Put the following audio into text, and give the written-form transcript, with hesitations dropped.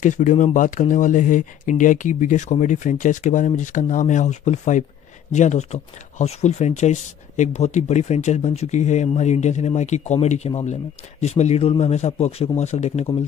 इस वीडियो में हम बात करने वाले हैं इंडिया की biggest comedy franchise के बारे में, जिसका नाम है हाउसफुल 5। जी हाँ दोस्तों, हाउसफुल फ्रेंचाइज एक बहुत ही बड़ी फ्रेंचाइज बन चुकी है हमारी इंडियन सिनेमा की कॉमेडी के मामले में, जिसमें लीड रोल में हमेशा आपको अक्षय कुमार सर देखने को मिलते।